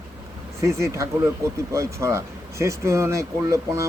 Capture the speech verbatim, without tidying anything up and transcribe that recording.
শ্রী শ্রী ঠাকুরের কতিপয় ছড়া। শ্রেষ্ঠ জনে করলে প্রণাম।